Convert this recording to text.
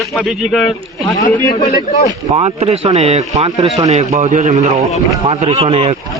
3501, 3501 ભાવ થયો છે મિત્રો, 3501.